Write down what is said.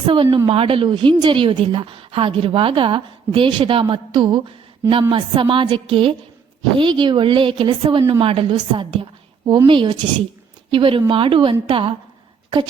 ಕೆಲಸವನ್ನು ಮಾಡಲು ಹಿಂಜರಿಯುವುದಿಲ್ಲ. ಹಾಗಿರುವಾಗ ದೇಶದ ಮತ್ತು ನಮ್ಮ ಸಮಾಜಕ್ಕೆ ಹೇಗೆ ಒಳ್ಳೆಯ ಕೆಲಸವನ್ನು ಮಾಡಲು ಸಾಧ್ಯ? ಒಮ್ಮೆ ಯೋಚಿಸಿ. ಇವರು ಮಾಡುವಂಥ.